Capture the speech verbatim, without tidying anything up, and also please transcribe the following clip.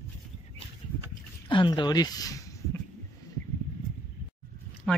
அந்த ஓடிடுச்சு.